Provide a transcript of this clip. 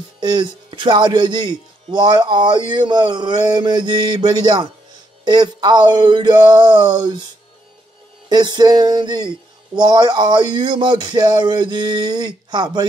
Is tragedy, why are you my remedy? Break it down. If others is sandy, why are you my clarity? Huh, break